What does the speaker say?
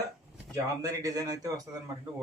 Jamdani design అయితే వస్తుంది అనమాట.